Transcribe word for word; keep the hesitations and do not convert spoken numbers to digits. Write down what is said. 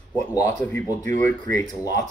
What lots of people do, it creates lots